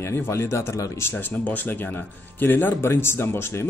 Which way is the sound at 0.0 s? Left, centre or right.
Left.